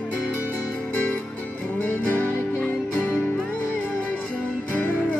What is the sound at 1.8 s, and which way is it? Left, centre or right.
Music, left.